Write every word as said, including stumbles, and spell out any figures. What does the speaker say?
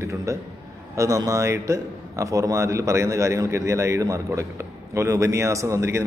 ഇട്ടിട്ടുണ്ട്. അത് നന്നായിട്ട് ആ ഫോർമാറ്റിൽ പറയുന്ന കാര്യങ്ങൾക്ക് എഴുതിയാൽ ആ ഏഴ് മാർക്ക് അവിടെ കിട്ടും. അതുപോലെ ഉപന്യാസം തന്നിരിക്കുന്ന.